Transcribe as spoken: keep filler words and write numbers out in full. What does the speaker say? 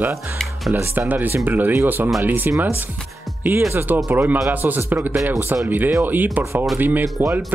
Las estándar, yo siempre lo digo, son malísimas. Y eso es todo por hoy, magazos. Espero que te haya gustado el video y por favor dime cuál